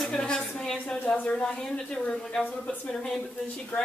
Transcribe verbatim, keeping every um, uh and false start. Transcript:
Gonna have some hand sanitizer, and I handed it to her. Like I was gonna put some in her hand, but then she grabbed.